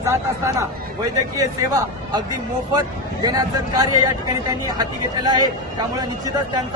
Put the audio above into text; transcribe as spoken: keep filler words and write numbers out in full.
जात असताना वैद्यकीय सेवा अगदी मोफत देण्याचं कार्य या ठिकाणी त्यांनी हाती घेतलेलं आहे. त्यामुळे निश्चितच त्यांचा.